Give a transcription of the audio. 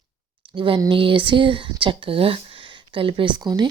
ఇవన్నీ వేసి చక్కగా కలిపేసుకొని.